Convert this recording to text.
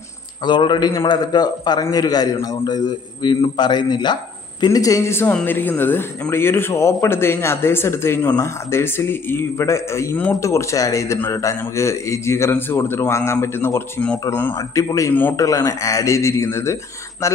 അത് ഓൾറെഡി നമ്മളതൊക്കെ പറഞ്ഞൊരു കാര്യമാണ്, അതുകൊണ്ട് ഇത് വീണ്ടും പറയുന്നില്ല. പിന്നെ ചേഞ്ചസ് വന്നിരിക്കുന്നത് നമ്മുടെ ഈ ഒരു ഷോപ്പ് എടുത്തു കഴിഞ്ഞാൽ അതേഴ്സ് എടുത്തു കഴിഞ്ഞു പറഞ്ഞാൽ അതേഴ്സിൽ ഈ ഇവിടെ ഇമോട്ട് കുറച്ച് ആഡ് ചെയ്തിട്ടുണ്ട് കേട്ടോ. നമുക്ക് AG currency കൊടുത്തിട്ട് വാങ്ങാൻ പറ്റുന്ന കുറച്ച് ഇമോട്ടുകളാണ്, അടിപൊളി ഇമോട്ടുകളാണ് ആഡ് ചെയ്തിരിക്കുന്നത്. നല്ല